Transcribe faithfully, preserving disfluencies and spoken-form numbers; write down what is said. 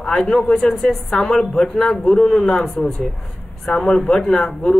આજનો ક્વેશ્ચન છે, શામળ ભટ્ટના ગુરુનું નામ શું છે? શામળ ભટ્ટના ગુરુ.